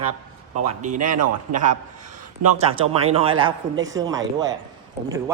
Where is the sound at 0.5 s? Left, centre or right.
Centre.